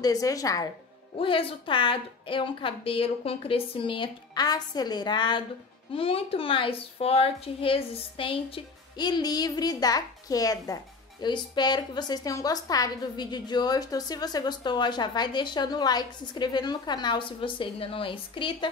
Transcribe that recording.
Desejar. O resultado é um cabelo com crescimento acelerado, muito mais forte, resistente e livre da queda. Eu espero que vocês tenham gostado do vídeo de hoje. Então, se você gostou, ó, já vai deixando o like, se inscrevendo no canal se você ainda não é inscrita.